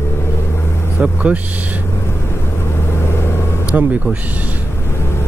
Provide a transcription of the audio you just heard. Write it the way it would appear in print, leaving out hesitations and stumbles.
सब खुश, हम भी खुश।